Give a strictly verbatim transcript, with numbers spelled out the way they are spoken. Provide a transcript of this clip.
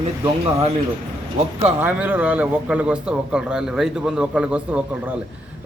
దొంగ హామీలు, ఒక్క హామీలు రాలే. ఒక్కళ్ళకి వస్తే ఒక్కళ్ళు రాలే. రైతు బంధు ఒక్కళ్ళకి వస్తే ఒక్కళ్ళు రాలే.